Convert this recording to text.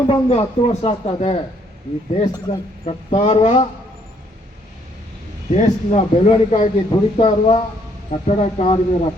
ಬಂದು 10 ವರ್ಷ ಆಗ್ತದೆ. ಈ ದೇಶದ ಕಟ್ತಾ ಇರುವ, ದೇಶದ ಬೆಳವಣಿಗೆಗಾಗಿ ದುಡಿತಾ ಇರುವ ಕಟ್ಟಡ ಕಾರ್ಮಿಕರ.